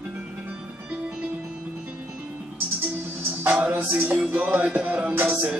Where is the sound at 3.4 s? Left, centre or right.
Right.